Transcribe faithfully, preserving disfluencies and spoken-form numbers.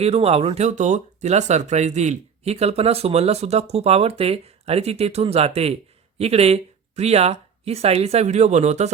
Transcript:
Room आवरून ठेवतो, तिला सरप्राईज देईल. ही कल्पना सुमनला सुद्धा खूप आवडते आणि ती तेथून जाते. इकडे प्रिया ही सायलीचा व्हिडिओ बनवतच.